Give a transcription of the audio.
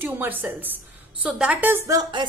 Tumor cells. So that is the